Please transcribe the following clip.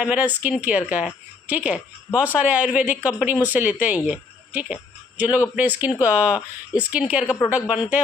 मेरा skin care का है, ठीक है। बहुत सारे आयुर्वेदिक कंपनी मुझसे लेते हैं ये, ठीक है। जो लोग अपने स्किन केयर का प्रोडक्ट बनते हैं।